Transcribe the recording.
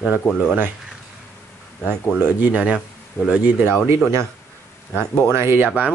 Đây là cuộn lửa này. Đấy, cuộn lửa zin này anh em, cuộn lửa zin từ đầu đến đít luôn nha. Đấy, bộ này thì đẹp bán.